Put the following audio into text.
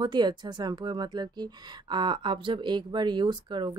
बहुत ही अच्छा शैम्पू है, मतलब कि आप जब एक बार यूज़ करोगे।